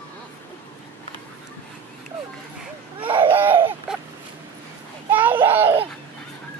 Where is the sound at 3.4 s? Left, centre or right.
Centre.